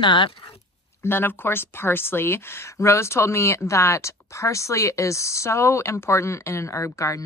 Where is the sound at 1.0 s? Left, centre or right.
Left.